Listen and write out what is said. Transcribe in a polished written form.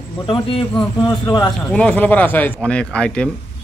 মোটামুটি 15-16 বার আসা। 15-16 বার আসা হয়েছে। অনেক আইটেম।